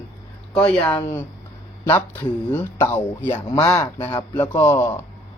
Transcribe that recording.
ก็ยัง นับถือเต่าอย่างมากนะครับ แล้วก็